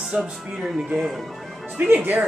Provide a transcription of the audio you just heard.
Sub-speeder in the game. Speaking of Garen,